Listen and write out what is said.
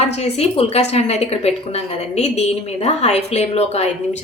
On చేసి పుల్కా stand అయితే ఇక్కడ పెట్టుకున్నాం కదండి. దీని మీద హై ఫ్లేమ్లో ఒక 5 నిమిషాలు.